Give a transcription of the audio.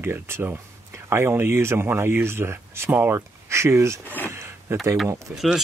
Good. So I only use them when I use the smaller shoes that they won't fit. So this